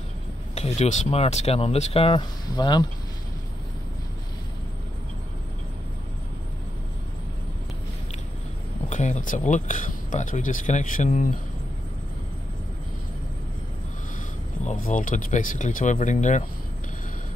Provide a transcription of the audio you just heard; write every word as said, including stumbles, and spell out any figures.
Okay, do a smart scan on this car, van. Okay, let's have a look. Battery disconnection. Low voltage basically to everything there.